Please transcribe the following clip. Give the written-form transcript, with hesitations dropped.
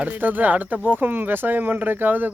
அடுத்த போகம் விவசாயம் பண்ணுறதுக்காவது.